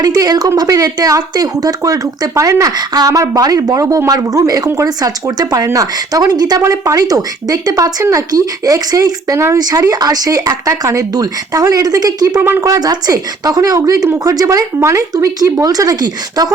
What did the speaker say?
বাড়িতে এরকমভাবে রাতে হুটহাট করে ঢুকতে পারেন না, আর আমার বাড়ির বড় বৌমার রুম এরকম করে সার্চ করতে পারেন না। তখন গীতা বলে, পারি তো, দেখতে পাচ্ছেন না কি এক সেই বেনারসি শাড়ি আর সেই একটা কানের দুল, তাহলে এটা থেকে কি প্রমাণ করা যাচ্ছে? তখনই অগ্নিজিৎ মুখার্জি বলে, মানে তুমি কি বলছো নাকি? তখন